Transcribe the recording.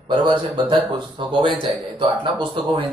બરોબર છે? બધા જ પુસ્તકો વેચાઈ જાય. તો આટલા પુસ્તકો.